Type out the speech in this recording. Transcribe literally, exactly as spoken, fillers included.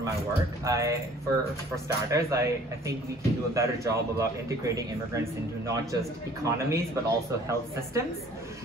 My work, I for for starters, I, I think we can do a better job about integrating immigrants into not just economies but also health systems.